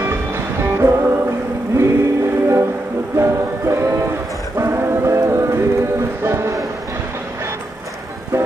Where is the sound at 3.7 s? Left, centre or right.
Right.